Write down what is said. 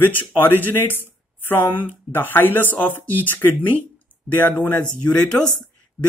Which originates from the hilus of each kidney. They are known as ureters. They